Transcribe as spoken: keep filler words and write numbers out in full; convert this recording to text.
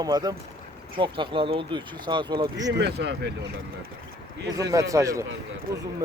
Çok taklalı olduğu için sağa sola düştü. İyi mesafeli olanlardan. İyi Uzun mesafe metrajlı. yaparlar. Uzun.